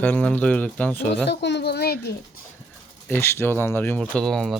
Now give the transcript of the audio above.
Karınlarını doyurduktan sonra Mustafa onu bana hediye et. Eşli olanlar, yumurtalı olanlar.